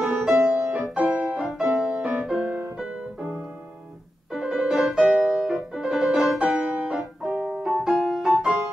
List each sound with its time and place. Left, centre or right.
0.0 s music: centre
2.4 s music: right
4.3 s music: centre